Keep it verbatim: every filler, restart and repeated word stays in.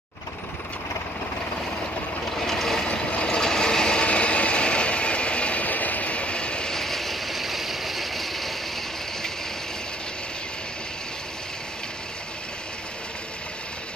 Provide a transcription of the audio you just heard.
(no speech)